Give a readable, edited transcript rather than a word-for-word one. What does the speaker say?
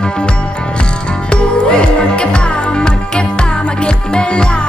Ma che va, ma che va, ma che bella.